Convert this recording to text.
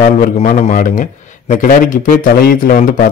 பால் வர்க்கமான மாடுங்க. இந்த கிடாரிக்கு இப்போ தலையீத்துல வந்து.